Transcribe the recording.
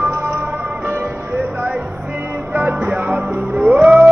E das cinza te adorou.